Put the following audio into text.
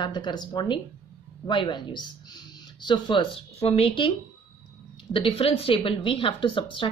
Are the corresponding y values. So first, for making the difference table, we have to subtract.